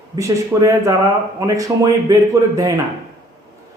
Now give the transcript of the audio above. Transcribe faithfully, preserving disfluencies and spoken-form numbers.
বিশেষ করে যারা অনেক সময় বের করে দেয় না।